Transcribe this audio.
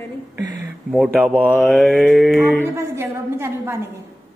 मोटा भाई। आप मुझे पैसे दिया करो अपने चैनल पाने के।